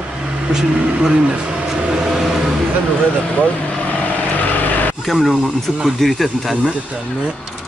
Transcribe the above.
باش نوري الناس. نحلوا هذا قبل. نكملوا نفكوا الديريتات نتاع الماء. نتاع الماء.